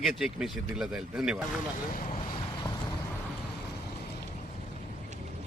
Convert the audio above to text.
लगेच एक मेसेज दिला जाईल. धन्यवाद.